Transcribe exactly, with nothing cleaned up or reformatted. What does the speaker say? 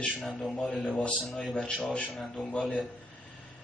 شونن، دنبال لباس نوی بچه هاشونن، دنبال.